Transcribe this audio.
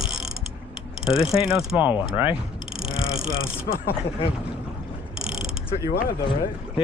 So this ain't no small one, right? No, it's not a small one. That's what you wanted though, right?